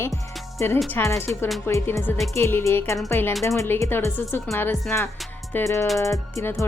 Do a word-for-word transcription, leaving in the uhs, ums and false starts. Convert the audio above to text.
तर छान अशी पुरणपोळी तिनं सुद्धा केलेली आहे, कारण पहिल्यांदा म्हटले की थोडंसं चुकणारच ना, तर तिनं थोडं.